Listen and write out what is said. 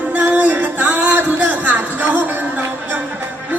นายคาตาทุเดอร์ขาที่ยอมือน้องยองมื